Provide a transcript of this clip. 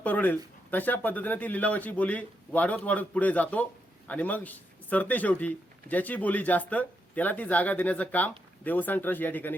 परवडेल तशा पद्धतीने ती लिलावाची बोली वाढवत वाढवत पुढे जातो आणि मग सरते शेवटी ज्याची बोली जास्त त्याला ती जागा देण्याचं काम देवस्थान ट्रस्ट या ठिकाणी.